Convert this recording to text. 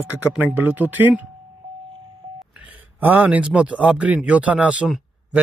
Կկպնենք Bluetooth-ին։ Ահա, ինձ մոտ Upgreen 70։